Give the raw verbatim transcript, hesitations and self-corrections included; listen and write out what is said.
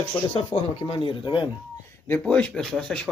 Ficou dessa forma aqui, maneiro, tá vendo? Depois, pessoal, essas